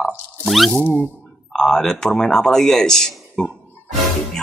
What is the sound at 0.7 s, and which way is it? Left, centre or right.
Speech, left.